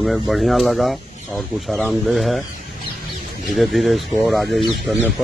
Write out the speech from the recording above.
हमें बढ़िया लगा और कुछ आरामदेह है। धीरे धीरे इसको और आगे यूज करने पर।